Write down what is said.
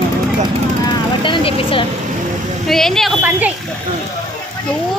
వడ్డానం చేపిస్తాడు. నువ్వు ఏం చేయి, ఒక పని చేయి, నువ్వు.